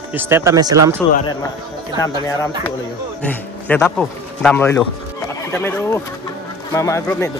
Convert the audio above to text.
Step tame selam thu aret ma. Kedam tame aram thu lo yo. Le dapo, dam loi lo. Aphi tame do. Mama group ne do.